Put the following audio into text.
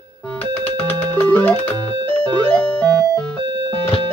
(no speech)